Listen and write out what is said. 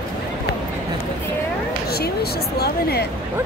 She was just loving it.